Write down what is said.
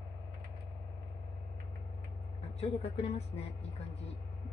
あ、ちょうど隠れますね。いい感じ。